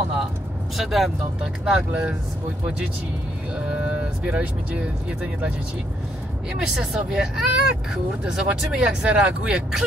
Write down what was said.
Przede mną, tak nagle, bo dzieci, zbieraliśmy jedzenie dla dzieci. I myślę sobie, a kurde, zobaczymy, jak zareaguje.